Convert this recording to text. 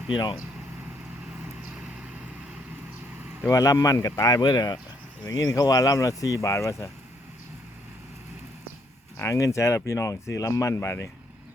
พี่น้อง แต่ว่าลำมันก็ตายเบิดแล้ว ได้ยินเขาว่าลำละ 4 บาทว่าซะ หาเงินไสล่ะพี่น้อง ซื้อลำมันบาดนี้